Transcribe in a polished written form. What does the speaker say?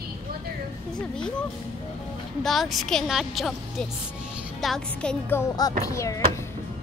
Is a beetle? Dogs cannot jump this. Dogs can go up here.